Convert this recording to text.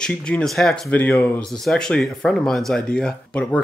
Cheap Genius Hacks videos. It's actually a friend of mine's idea, but it works.